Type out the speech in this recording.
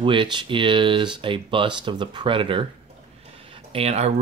Which is a bust of the Predator. And I